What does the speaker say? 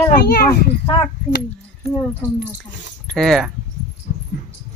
પાછું શાક. ઠે.